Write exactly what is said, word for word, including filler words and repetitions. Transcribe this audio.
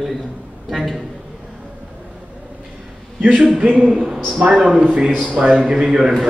Religion. Thank you. You should bring smile on your face while giving your introduction.